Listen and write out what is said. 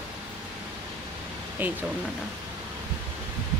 এই যে ওড়নাটা।